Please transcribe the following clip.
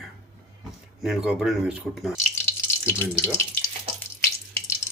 నేను కొబ్బరి నూనె వేసుకుంటున్నాను. ఇప్పుడు ఇందులో.